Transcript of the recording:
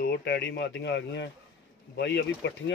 दो टैडी मादियाँ आ गई हैं भाई, अभी पट्ठियाँ।